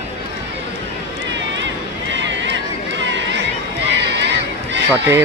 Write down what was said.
শটে।